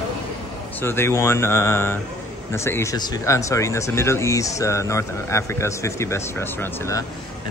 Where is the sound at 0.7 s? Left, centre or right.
Centre.